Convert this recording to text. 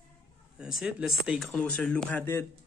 That's it. Let's take a closer look at it.